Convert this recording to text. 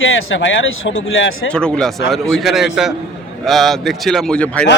আছে ভাই, আর ওই ছোটগুলো আছে। ছোটগুলো আছে। আর ওইখানে একটা দেখছিলাম ওই যে ভাইরা।